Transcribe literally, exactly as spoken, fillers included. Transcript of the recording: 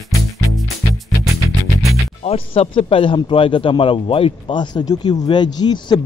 और सबसे पहले हम ट्राई करते हैं हमारा वाइट पास्ता, जो कि वेजीज से।